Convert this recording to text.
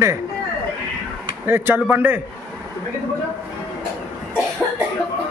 ଏ ଚାଲୁ ପାଣ୍ଡେ।